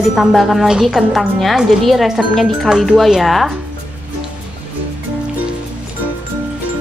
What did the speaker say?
Ditambahkan lagi kentangnya, jadi resepnya dikali dua ya.